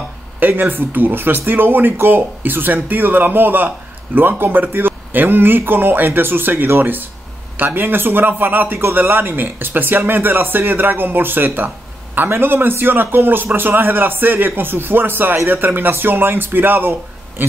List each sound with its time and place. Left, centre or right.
0.4 s speech: right